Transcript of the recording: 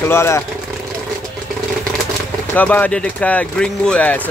Keluar dah. Kau abang ada dekat Greenwood eh.